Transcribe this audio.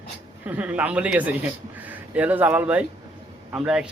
নাম বলে গেছে। এ হলো জালাল ভাই। আমরা।